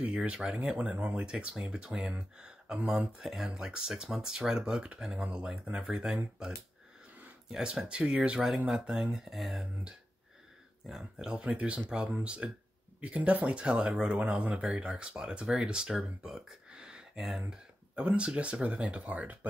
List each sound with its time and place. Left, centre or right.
0.1 s speech: centre
3.2 s speech: centre
7.5 s speech: centre
10.9 s speech: centre
16.7 s a sound: centre
17.5 s speech: right